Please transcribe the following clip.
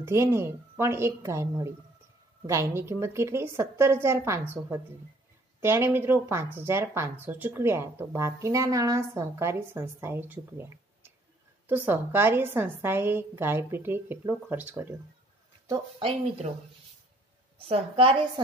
દુધેને પણ એક ગાય મળી. ગાયની કિંમત કેટલી? 17,500 હતી. તેણે મિત્રો 5,500 ચૂકવ્યા, તો બાકીના નાણાં સહકારી સંસ્થાએ ચૂકવ્યા. તો સહકારી સંસ્થાએ ગાય પેટે કેટલો ખર્ચ કર્યો? તો અહીં મિત્રો સહકારી